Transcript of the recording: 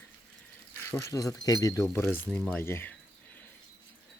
Що ж то за таке відео Борис знімає?